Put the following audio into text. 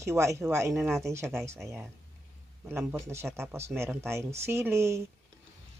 Hiwa-hiwain na natin siya, guys. Ayan. Malambot na siya. Tapos meron tayong sili.